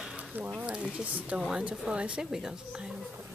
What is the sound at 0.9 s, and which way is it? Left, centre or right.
Speech, right.